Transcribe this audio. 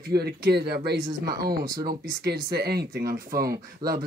If you had a kid, I raise as my own, so don't be scared to say anything on the phone. Love.